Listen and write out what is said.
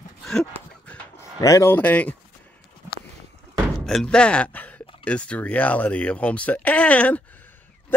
Right, old Hank? And that is the reality of homestead. And